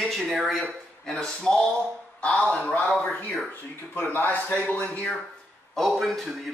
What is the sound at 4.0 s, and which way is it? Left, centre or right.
A man's voice, left.